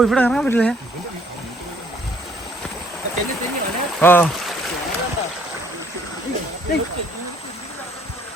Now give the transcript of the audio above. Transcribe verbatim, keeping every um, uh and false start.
ഇവിടെ ഇറങ്ങാൻ പറ്റില്ലേ? ആ.